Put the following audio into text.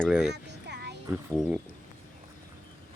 เลย คือฝูง